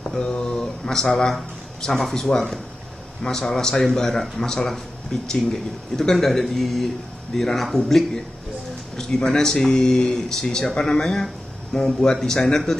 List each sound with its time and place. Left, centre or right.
0.2 s speech: centre